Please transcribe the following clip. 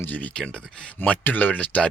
ജീവിക്കേണ്ടത്. മറ്റുള്ളവരുടെ.